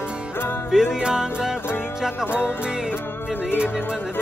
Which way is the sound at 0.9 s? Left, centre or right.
Right.